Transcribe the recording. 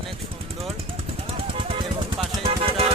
অনেক সুন্দর এবং পাশে দুটা।